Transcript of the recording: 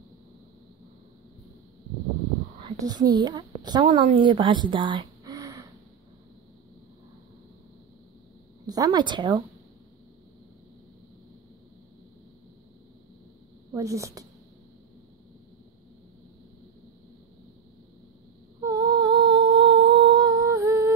I just need someone on the has to die. Is that my tail? What is this?